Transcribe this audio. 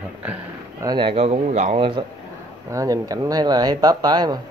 Ở nhà cô cũng gọn, nhìn cảnh thấy là thấy Tết tới mà.